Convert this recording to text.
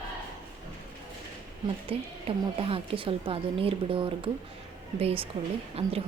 ಮತ್ತು ಟೊಮೊಟೊ ಹಾಕಿ ಸ್ವಲ್ಪ ಅದು ನೀರು ಬಿಡೋವರೆಗೂ ಬೇಯಿಸ್ಕೊಳ್ಳಿ. ಅಂದರೆ.